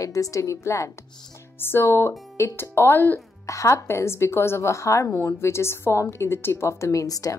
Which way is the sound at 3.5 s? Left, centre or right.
Left.